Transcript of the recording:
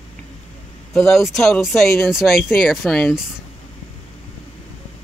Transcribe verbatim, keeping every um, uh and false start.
For those total savings right there, friends.